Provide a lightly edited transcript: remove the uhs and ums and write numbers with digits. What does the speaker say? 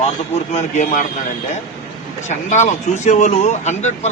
స్వార్థపూరితమైన గేమ్ ఆడుతున్నాడంటే చండాలం. చూసేవాళ్ళు 100%